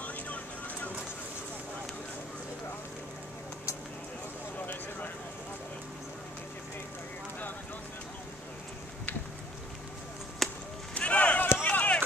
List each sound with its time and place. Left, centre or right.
0.0 s vehicle: left
10.4 s chop: centre
11.0 s run: left